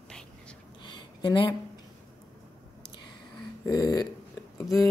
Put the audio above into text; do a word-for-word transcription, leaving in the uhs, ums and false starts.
പിന്നെ ഇത്.